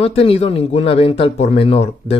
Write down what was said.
No ha tenido ninguna venta al por menor de.